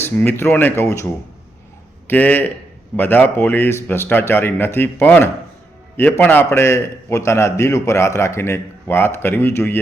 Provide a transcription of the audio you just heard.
મિત્રોને કહું છું કે બધા પોલીસ ભ્રષ્ટાચારી નથી, પણ એ પણ આપણે પોતાના દિલ ઉપર હાથ રાખીને વાત કરવી જોઈએ.